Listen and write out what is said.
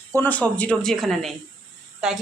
কোনো সবজি টবজি এখানে নেই। তাই।